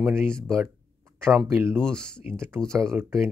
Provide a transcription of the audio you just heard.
But Trump will lose in the 2020.